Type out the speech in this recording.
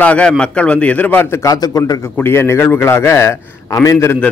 மக்கள் வந்து எதிர்பார்த்து காத்து கொண்டிருக்கக்கூடிய நிகழ்வுகளாக அமைந்திருந்தது.